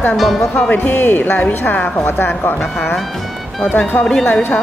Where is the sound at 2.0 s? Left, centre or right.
Left.